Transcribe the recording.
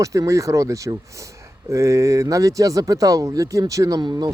Кошти моїх родичів. Навіть я запитав, яким чином, ну,